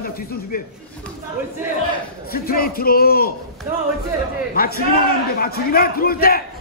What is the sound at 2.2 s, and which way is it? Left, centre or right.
A man's voice, left.